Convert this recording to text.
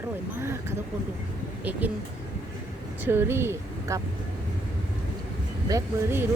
ร่อยมากค่ะทุกคนดู เอกิน เชอร์รี่กับ แบล็คเบอร์รี่.